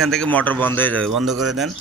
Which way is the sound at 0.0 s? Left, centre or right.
Centre.